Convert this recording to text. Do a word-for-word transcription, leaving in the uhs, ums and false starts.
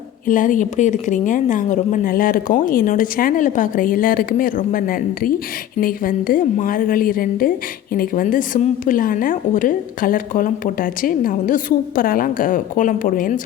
எல்லோரும் எப்படி இருக்கிறீங்க? நாங்கள் ரொம்ப நல்லா இருக்கோம். என்னோடய சேனலை பார்க்குற எல்லாருக்குமே ரொம்ப நன்றி. இன்றைக்கி வந்து மார்கழி ரெண்டு. இன்றைக்கி வந்து சிம்பிளான ஒரு கலர் கோலம் போட்டாச்சு. நான் வந்து சூப்பராலாம் க கோலம் போடுவேன்னு.